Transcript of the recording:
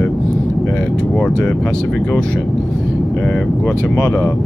toward the Pacific Ocean. Guatemala.